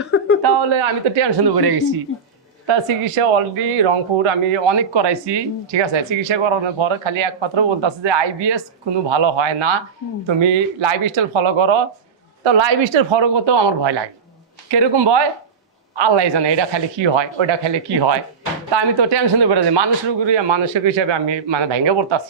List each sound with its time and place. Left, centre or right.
0.0 s a sound: left
0.4 s speech: right
2.6 s a woman's voice: right